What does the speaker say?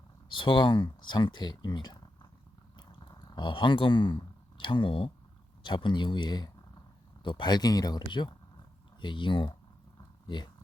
소강 상태입니다. 황금 향어 잡은 이후에 또 발갱이라 그러죠. 예, 잉어. 예.